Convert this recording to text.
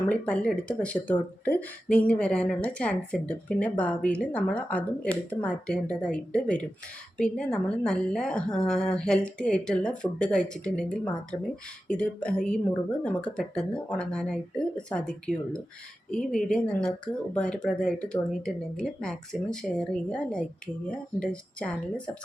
നമ്മൾ ഈ പല്ലെടുത്ത വശത്തോട്ട് നീങ്ങി വരാനുള്ള ചാൻസ് ഉണ്ട്. പിന്നെ ഭാവിയിൽ നമ്മൾ അതും എടുത്ത് മാറ്റേണ്ടതായിട്ട് വരും. പിന്നെ നമ്മൾ നല്ല ഹെൽത്തി ആയിട്ടുള്ള ഫുഡ് കഴിച്ചിട്ടുണ്ടെങ്കിൽ മാത്രമേ ഈ മുറിവ് നമുക്ക് പെട്ടെന്ന് ഉണങ്ങാനായിട്ട് സാധിക്കുകയുള്ളൂ. ഈ വീഡിയോ നിങ്ങൾക്ക് ഉപകാരപ്രദമായിട്ട് തോന്നിയിട്ടുണ്ടെങ്കിൽ മാക്സിമം ഷെയർ ചെയ്യുക, ലൈക്ക് ചെയ്യുക, എൻ്റെ ചാനൽ സബ്സ്ക്രൈബ്.